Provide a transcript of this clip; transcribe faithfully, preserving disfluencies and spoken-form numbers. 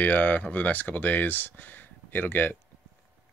Uh, over the next couple days, it'll get